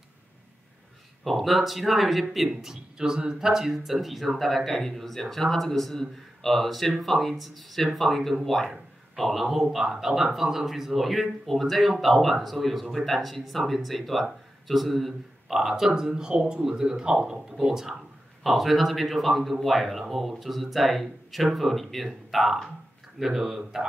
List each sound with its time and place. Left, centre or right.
1.2 s a man's voice: centre
15.5 s speech: centre